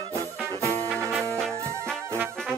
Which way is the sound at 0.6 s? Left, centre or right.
Right.